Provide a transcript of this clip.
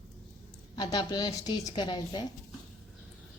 आता आपल्याला स्टिच करायचं आहे.